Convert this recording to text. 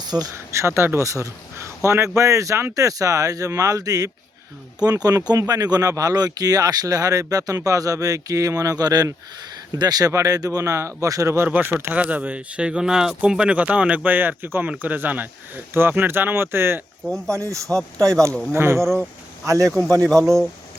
7-8 বছর। অনেক ভাই জানতে চায় যে মালদ্বীপ কোন কোন কোম্পানি গোনা ভালো, কি আসলে হারে বেতন পাওয়া যাবে, কি মনে করেন দেশে পাঠিয়ে দিব না, বছরের পর বছর থাকা যাবে, সেই গোনা কোম্পানির কথা অনেক ভাই আর কি কমেন্ট করে জানায়। তো আপনার জানা মতে? কোম্পানি সবটাই ভালো, মনে করো আলিয়া কোম্পানি ভালো।